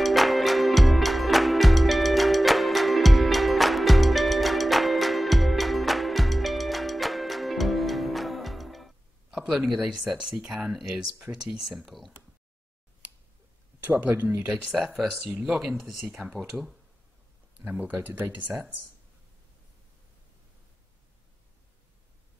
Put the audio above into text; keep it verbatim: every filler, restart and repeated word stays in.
Uploading a dataset to C CAN is pretty simple. To upload a new dataset, first you log into the C CAN portal, then we'll go to Datasets.